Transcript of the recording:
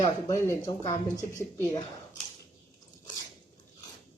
แล้วที่บ่ได้เล่นสงกรานต์เป็น10 10 ปีแล้ว